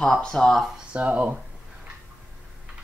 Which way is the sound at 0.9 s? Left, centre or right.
Right.